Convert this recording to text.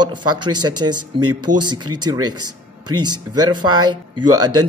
Factory settings may pose security risks. Please verify your identity.